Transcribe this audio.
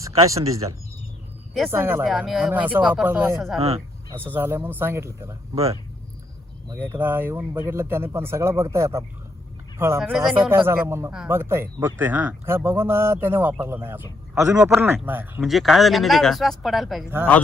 काय संदेश द्याल? सांगायला तेच संदेश द्या, आम्ही वैदिक आम्ही असं वापरलंय. वापरतो असं झालं. असं झालंय म्हणून सांगितलं त्याला. मग एकदा येऊन बघितलं त्याने पण सगळं बघताय आता फळ आमचं असं सगळेजण येऊन काय झालं बघतात. म्हणून बघताय. बघतोय हा. काय बघून त्याने वापरलं नाही अजून. अजून वापरलं नाही? नाही. म्हणजे काय झालं माहिती का? त्यांना विश्वास पडायला पाहिजे. हा.